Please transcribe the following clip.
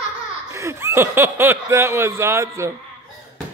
That was awesome.